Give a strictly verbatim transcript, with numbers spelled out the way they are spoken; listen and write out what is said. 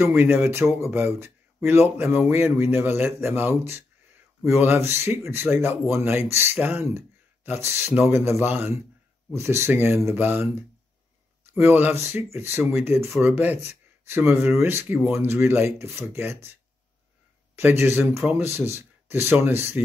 Some we never talk about. We lock them away and we never let them out. We all have secrets like that one-night stand, that snog in the van with the singer in the band. We all have secrets, some we did for a bet, some of the risky ones we like to forget. Pledges and promises, dishonesty.